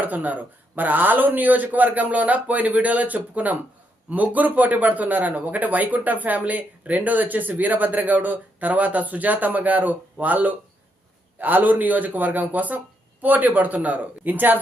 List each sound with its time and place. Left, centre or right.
0.0 s speech: right